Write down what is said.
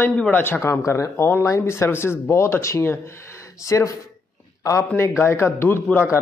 भी बड़ा अच्छा काम कर रहे हैं, ऑनलाइन भी सर्विसेज बहुत अच्छी हैं। सिर्फ आपने गाय का दूध पूरा कर।